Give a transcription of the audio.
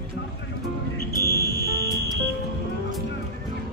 (no speech)